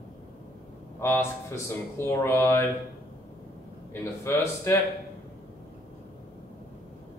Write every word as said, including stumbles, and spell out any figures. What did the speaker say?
Ask for some chloride in the first step.